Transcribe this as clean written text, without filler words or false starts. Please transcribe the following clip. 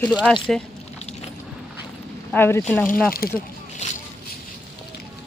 પેલું આ છે, આવી રીતના હું નાખું છું.